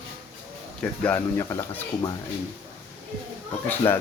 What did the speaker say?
Kahit gaano niya kalakas kumain. Tapos lagi.